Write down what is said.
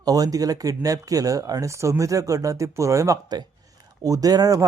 अवंतिकाला kidnap केलं आणि सौमित्राकडनं ते पुरावे मागताय. उद्या येणारा भाग.